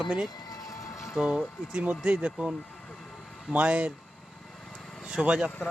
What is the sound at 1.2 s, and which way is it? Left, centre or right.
Speech, right.